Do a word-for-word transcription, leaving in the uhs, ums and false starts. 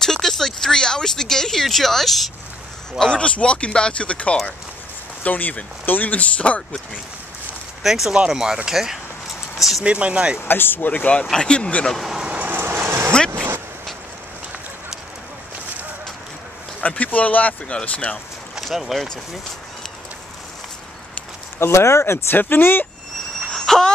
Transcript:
Took us like three hours to get here, Josh. Wow. Oh, we're just walking back to the car. Don't even. Don't even start with me. Thanks a lot, Ahmad, okay? This just made my night. I swear to God, I am gonna rip you. And people are laughing at us now. Is that Alaire and Tiffany? Alaire and Tiffany? Huh?